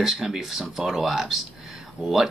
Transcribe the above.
There's going to be some photo ops. What